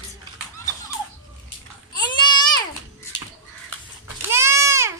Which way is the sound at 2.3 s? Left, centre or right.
Centre.